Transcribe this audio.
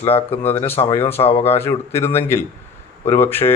മനസ്സിലാക്കുന്നതിന് സമയവും സാവകാശം എടുത്തിരുന്നെങ്കിൽ ഒരുപക്ഷെ.